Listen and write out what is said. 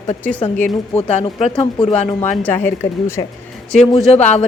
25 અંગેનું પોતાનું પ્રથમ પૂર્વાનુમાન જાહેર કર્યું છે, જે મુજબ આ